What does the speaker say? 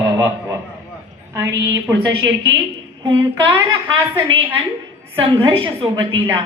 वा वा. आणि पुढचा शेर की हुंकार हासने अन संघर्ष सोबतीला.